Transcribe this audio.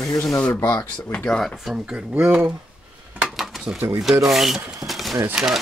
Here's another box that we got from Goodwill, something we bid on, and it's got